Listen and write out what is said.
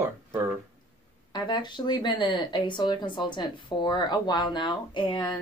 For I've actually been a solar consultant for a while now, and